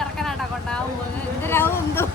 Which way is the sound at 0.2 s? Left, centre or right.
Centre.